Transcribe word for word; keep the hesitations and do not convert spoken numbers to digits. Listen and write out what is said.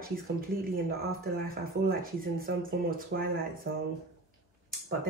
She's completely in the afterlife. I feel like she's in some form of twilight zone. But